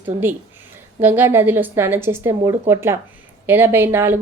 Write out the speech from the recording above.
గంగా నదిలో స్నానం చేస్తే 3,84,00,000.